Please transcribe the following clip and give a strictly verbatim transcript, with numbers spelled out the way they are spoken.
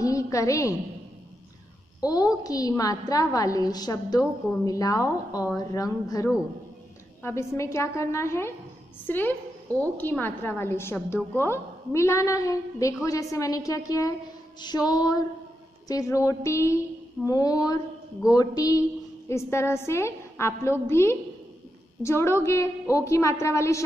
भी करें। ओ की मात्रा वाले शब्दों को मिलाओ और रंग भरो। अब इसमें क्या करना है, सिर्फ ओ की मात्रा वाले शब्दों को मिलाना है। देखो जैसे मैंने क्या किया है, शोर, फिर रोटी, मोर, गोटी, इस तरह से आप लोग भी जोड़ोगे ओ की मात्रा वाले शब्द।